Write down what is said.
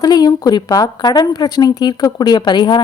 அதுலேயும் குறிப்பாக கடன் பிரச்சனை தீர்க்கக்கூடிய பரிகாரம்.